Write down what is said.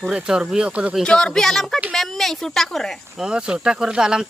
Pure chorbi oko do ko. Chorbi alam kaji, memme suta kore. O, suta kore do alam.